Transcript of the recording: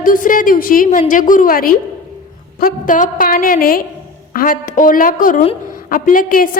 दुसऱ्या दिवशी म्हणजे गुरुवारी फक्त पाण्याने हात ओला करून आपल्या केस.